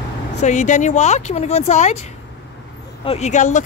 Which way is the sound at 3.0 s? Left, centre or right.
Left.